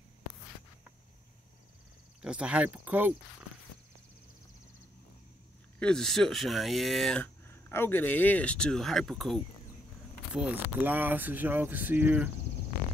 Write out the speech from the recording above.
That's the Hypercoat. Here's the Silk Shine, yeah. I will get an edge to Hypercoat for its gloss, as y'all can see here.